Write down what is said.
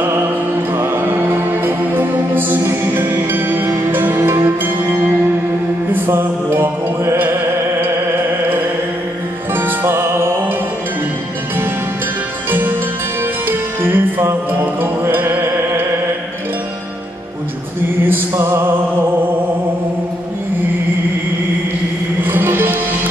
By sea. If I walk away, please follow me. If I walk away, would you please follow me?